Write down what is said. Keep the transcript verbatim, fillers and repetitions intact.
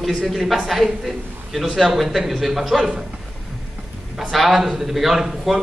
Que decía, ¿qué le pasa a este que no se da cuenta que yo soy el macho alfa? Y pasaba, entonces te pegaba un empujón.